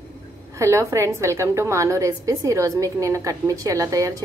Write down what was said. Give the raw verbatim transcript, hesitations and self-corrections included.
Hello friends, welcome to Manu recipes. ఈరోజు మీకు నేను కట్మిర్చి ఎలా తయారు